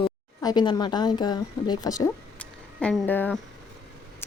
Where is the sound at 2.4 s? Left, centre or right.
Centre.